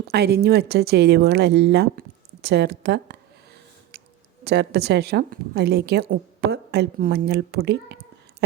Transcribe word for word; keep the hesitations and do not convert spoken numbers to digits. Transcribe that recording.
അരിഞ്ഞു വെച്ച ചേരുവകളെല്ലാം ചേർത്ത് ചേർത്ത ശേഷം അതിലേക്ക് ഉപ്പ്, അല്പം മഞ്ഞൾപ്പൊടി.